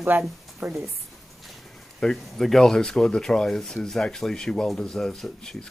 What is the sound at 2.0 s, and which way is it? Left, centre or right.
Speech, centre.